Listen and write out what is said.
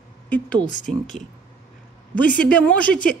и толстенький. Вы себе можете